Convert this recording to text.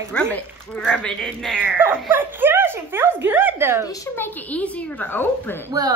Rub it. Rub it in there. Oh my gosh, it feels good though. This should make it easier to open. Well,